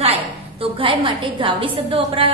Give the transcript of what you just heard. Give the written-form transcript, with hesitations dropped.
ગાય, તો ગાય માટે ગાવડી શબ્દ વપરાયો.